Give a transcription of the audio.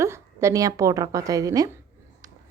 ಧನಿಯಾ powder ಹಾಕೋತಾ ಇದ್ದೀನಿ.